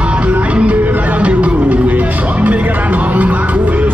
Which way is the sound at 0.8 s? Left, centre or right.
Right.